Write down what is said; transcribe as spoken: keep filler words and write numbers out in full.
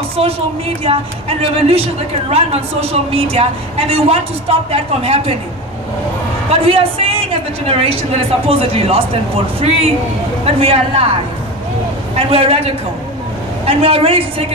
Social media and revolutions that can run on social media, and they want to stop that from happening. But we are saying, as the generation that is supposedly lost and born free, that we are alive and we are radical and we are ready to take.